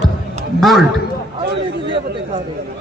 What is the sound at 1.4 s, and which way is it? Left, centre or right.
Speech, right.